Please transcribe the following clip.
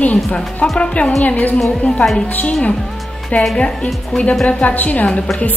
Limpa. Com a própria unha mesmo ou com um palitinho, pega e cuida pra tá tirando, porque